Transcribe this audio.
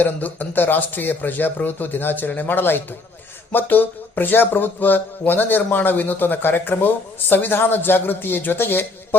ರಂದು ಅಂತಾರಾಷ್ಟ್ರೀಯ ಪ್ರಜಾಪ್ರಭುತ್ವ ದಿನಾಚರಣೆ ಮಾಡಲಾಯಿತು ಮತ್ತು ಪ್ರಜಾಪ್ರಭುತ್ವ ವನ ನಿರ್ಮಾಣ ವಿನೂತನ ಕಾರ್ಯಕ್ರಮವು ಸಂವಿಧಾನ ಜಾಗೃತಿಯ ಜೊತೆಗೆ.